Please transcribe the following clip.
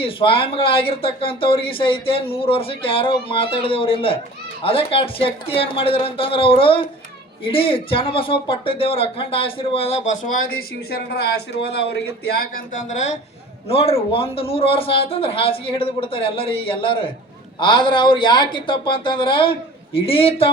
ಸ್ವಾಮಿಗಳಾಗಿರ್ತಕ್ಕಂಥವ್ರಿಗೆ ಸಹಿತ 100 ವರ್ಷಕ್ಕೆ ಯಾರೋ ಮಾತಾಡಿದವರಿಲ್ಲ. ಅದಕ್ಕೆ ಅಷ್ಟು ಶಕ್ತಿ ಏನು ಮಾಡಿದ್ರು ಅಂತಂದ್ರೆ ಅವರು ಇಡೀ ಚನ್ನಬಸವ ಪಟ್ಟದೇವರ ಅಖಂಡ ಆಶೀರ್ವಾದ, ಬಸವಾದಿ ಶಿವಶರಣರ ಆಶೀರ್ವಾದ ಅವರಿಗಿತ್ತು. ಯಾಕಂತಂದ್ರೆ ನೋಡ್ರಿ, 100 ವರ್ಷ ಆತಂದ್ರೆ ಹಾಸಿಗೆ ಹಿಡಿದು ಬಿಡ್ತಾರೆ ಎಲ್ಲರೂ ಈಗ ಎಲ್ಲರೂ. ಆದ್ರೆ ಅವ್ರು ಯಾಕಿತ್ತಪ್ಪ ಅಂತಂದ್ರೆ ಇಡೀ ತಮ್ಮ.